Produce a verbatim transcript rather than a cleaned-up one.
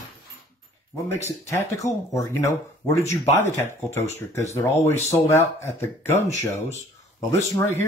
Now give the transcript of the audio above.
What makes it tactical? Or, you know, where did you buy the tactical toaster? Because they're always sold out at the gun shows. Well, this one right here.